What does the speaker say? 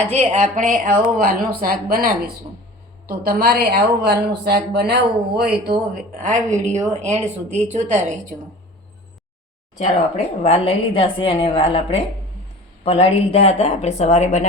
આજે આપણે આવું વાલનું શાક બનાવીશું. તો તમારે આવું વાલનું શાક બનાવવું હોય તો આ વિડીયો એન્ડ સુધી જોતા રહેજો. ચાલો, આપણે વાલ લઈ લીધા છે અને વાલ આપણે પલાળી લીધા હતા. આપણે સવારે બનાવી.